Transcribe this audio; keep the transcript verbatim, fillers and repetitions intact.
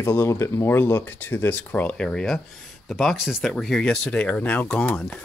A little bit more look to this crawl area. The boxes that were here yesterday are now gone.